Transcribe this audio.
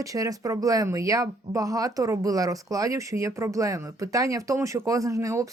Через проблеми. Я багато робила розкладів, що є проблеми. Питання в тому, що кожний обстріл.